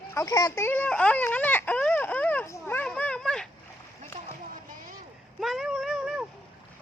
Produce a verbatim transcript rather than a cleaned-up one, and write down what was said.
เอาแขนตีแล้วเอออย่างนั้นแหละเออเออมามามา ไม่ต้องเอาวอดแล้ว มาเร็วเร็วเร็ว